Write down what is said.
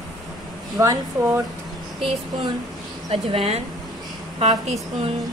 1/4 teaspoon अजवाइन, half teaspoon.